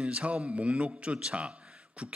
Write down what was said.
사업 목록조차 국회.